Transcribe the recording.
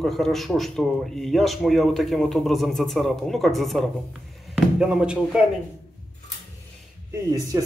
Хорошо, что и яшму я вот таким вот образом зацарапал. Ну как зацарапал? Я намочил камень и, естественно,